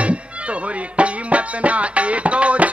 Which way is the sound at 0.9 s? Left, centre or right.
Right.